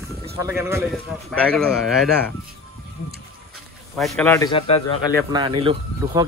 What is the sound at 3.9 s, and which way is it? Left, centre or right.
Speech, centre.